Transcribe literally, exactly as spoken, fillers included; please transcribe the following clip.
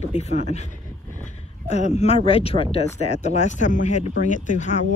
It'll be fun. Um, my red truck does that. The last time we had to bring it through high water,